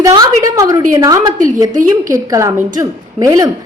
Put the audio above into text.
பிதாவிடம் அவருடைய நாமத்தில் எதையும் கேட்கலாம் என்றும், மேலும்